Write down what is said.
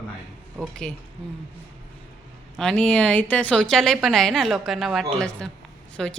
आहे. ओके. आणि इथं शौचालय पण आहे ना, लोकांना वाटलंच तर? शौचालय.